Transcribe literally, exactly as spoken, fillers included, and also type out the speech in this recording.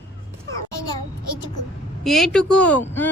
এইটুকু। এইটুকু।